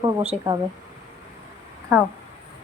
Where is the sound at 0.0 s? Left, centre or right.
Centre.